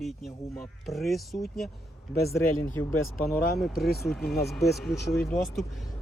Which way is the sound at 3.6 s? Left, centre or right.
Centre.